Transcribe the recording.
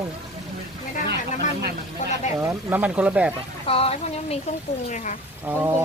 ไม่ได้ค่ะน้ำมันคนละแบบ อ๋อน้ำมันคนละแบบอ่ะ พอไอ้พวกนี้มันมีเครื่องปรุงไงคะ อ๋อ